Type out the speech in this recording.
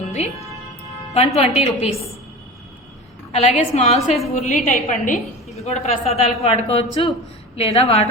ఉంది, 120 రూపీస్. అలాగే small size Urli type అండి. ఇవి కూడా ప్రసాదాలకు వాడుకోవచ్చు, లేదా వాటర్.